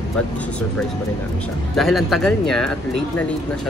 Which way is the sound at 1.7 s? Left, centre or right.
Centre.